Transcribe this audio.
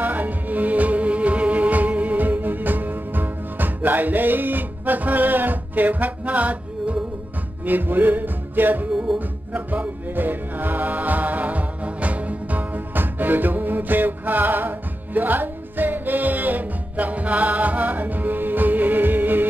An ti. Lai lei pasal cheukhat hna cu mi 20 cia dum rak bauh ve hna. Nutung cheukhat cu an seh len cang hna an ti.